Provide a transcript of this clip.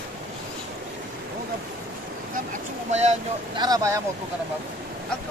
Hoga kam achu maya nyo nara baya moto kana ba.